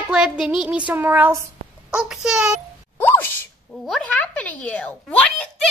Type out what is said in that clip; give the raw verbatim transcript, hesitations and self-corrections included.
Liv, then meet me somewhere else. Okay. Whoosh! What happened to you? What do you think?